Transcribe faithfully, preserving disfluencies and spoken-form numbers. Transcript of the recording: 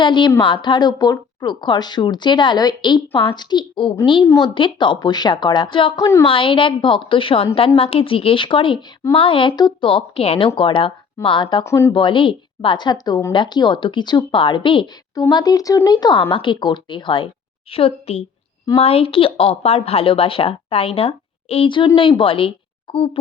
জ্বালিয়ে মাথার ওপর প্রখর সূর্যের আলোয় এই পাঁচটি অগ্নির মধ্যে তপস্যা করা। যখন মায়ের এক ভক্ত সন্তান মাকে জিজ্ঞেস করে, মা এত তপ কেন করা? মা তখন বলে, বাছা তোমরা কি অত কিছু পারবে? তোমাদের জন্যই তো আমাকে করতে হয়। সত্যি মায়ের কি অপার ভালোবাসা, তাই না? এই জন্যই বলে কুপ।